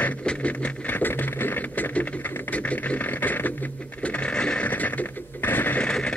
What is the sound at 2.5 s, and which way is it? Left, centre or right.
Sewing machine, left.